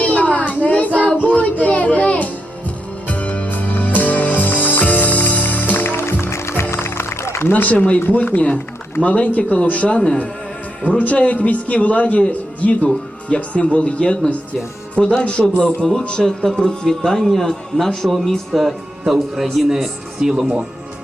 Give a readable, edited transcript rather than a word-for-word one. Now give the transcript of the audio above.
Не забудьте ви! Наше майбутнє, маленькі калушани, вручають міській владі дідух як символ єдності, подальшого благополуччя та процвітання нашого міста та України в цілому.